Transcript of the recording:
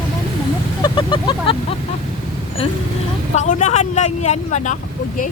Paunahan lang yan, manak. Uye.